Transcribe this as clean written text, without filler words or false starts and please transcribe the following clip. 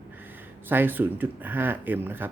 ไส้ 0.5 M นะครับ